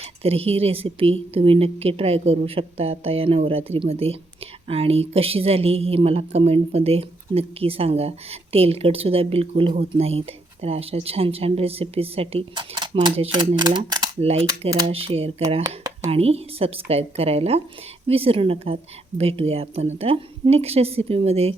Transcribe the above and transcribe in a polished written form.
तर ही रेसिपी तुम्ही नक्की ट्राय करू शकता आता या नवरात्रीमध्ये आणि कशी झाली हे मला कमेंटमध्ये नक्की सांगा. तेलकटसुद्धा बिलकुल होत नाहीत. तर अशा छान छान रेसिपीजसाठी माझ्या चॅनलला लाईक करा, शेअर करा आणि सबस्क्राईब करायला विसरू नका. भेटूया आपण आता नेक्स्ट रेसिपीमध्ये.